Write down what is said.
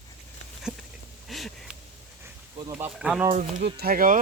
আনোয়ার যদি থাকে।